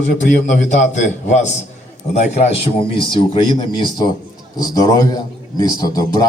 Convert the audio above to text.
Дуже приємно вітати вас в найкращому місті України, місто здоров'я, місто добра.